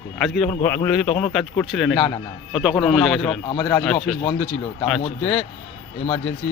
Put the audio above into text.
আজকে যখন আগুন লেগেছে তখনও কাজ করছিলেন? না না না, ও, তখন অন্য জায়গায় ছিলেন। আমাদের আজকে অফিস বন্ধ ছিল, তার মধ্যে এমার্জেন্সি।